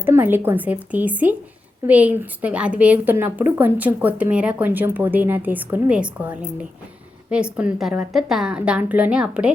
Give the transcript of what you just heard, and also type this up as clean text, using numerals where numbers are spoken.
మళ్ళీ కొంతసేపు తీసి అది వేగుతున్నప్పుడు కొంచెం కొత్తిమీర, కొంచెం పుదీనా తీసుకుని వేసుకోవాలండి. వేసుకున్న తర్వాత దాంట్లోనే అప్పుడే.